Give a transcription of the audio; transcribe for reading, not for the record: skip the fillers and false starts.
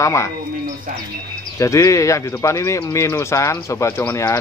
Sama. Itu minusan. Jadi yang di depan ini minusan Sobat Comania.